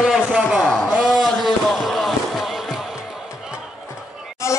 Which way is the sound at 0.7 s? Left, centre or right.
Centre.